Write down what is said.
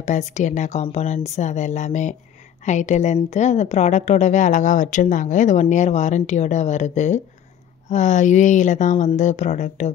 Capacity என்ன, components அது எல்லாமே, ஹைட்டு, லென்த்து, அந்த ப்ராடக்டோடவே அழகாக வச்சுருந்தாங்க. இது 1 இயர் வாரண்டியோடு வருது. யூஏஇயில் தான் வந்து ப்ராடக்ட்டு.